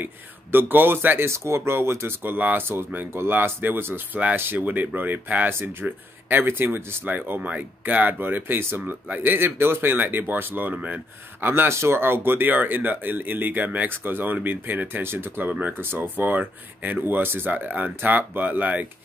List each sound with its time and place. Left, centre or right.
0.0 s speech: right
2.3 s speech: right
11.4 s speech: right